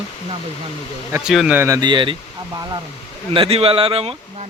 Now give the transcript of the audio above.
ના ભાઈ, માન નહીં જવું. આ ચિયો નદી યારી? આ બાલારામ. નદી બાલારામાં. ના.